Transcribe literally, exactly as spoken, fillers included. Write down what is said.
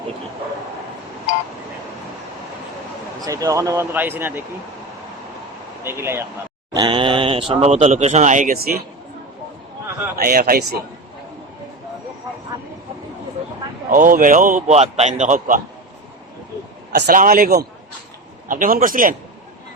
দেখি, সেটা এখনো পর্যন্ত পাইছি না, দেখি দেখিলাই একবার। হ্যাঁ, সম্ভবত লোকেশন আইয়ে গেছি, আইয়া পাইছি। ও বে ও বুয়াত তাইন দেখো। আসসালামু আলাইকুম, আপনি ফোন করছিলেন?